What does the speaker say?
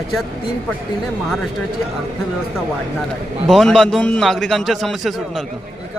याच्या तीन पट्टीने महाराष्ट्राची अर्थव्यवस्था वाढणार आहे. भवन बांधून नागरिकांच्या समस्या सुटणार का? एका.